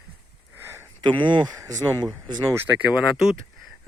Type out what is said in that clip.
Тому знову ж таки вона тут.